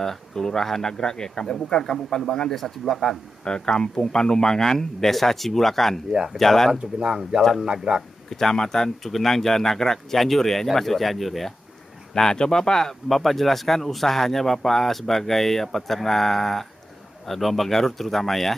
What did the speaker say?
Kelurahan Nagrak ya, kampung. Ya, bukan, Kampung Panumbangan, Desa Cibulakan. Kampung Panumbangan, Desa Cibulakan. Ya, Jalan Cugenang, Jalan Nagrak. Kecamatan Cugenang, Jalan Nagrak, Cianjur ya. Ini masuk Cianjur ya. Nah, coba Pak, Bapak jelaskan usahanya Bapak sebagai peternak domba Garut terutama ya.